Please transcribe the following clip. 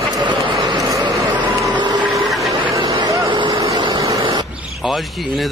आज की।